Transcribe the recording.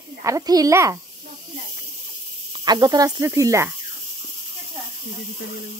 ଆରେ ଥିଲା, ଆଗ ଥର ଆସିଲେ ଥିଲା।